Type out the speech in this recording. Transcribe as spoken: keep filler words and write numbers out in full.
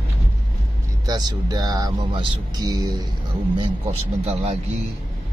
Kita sudah memasuki Rumengkor sebentar lagi.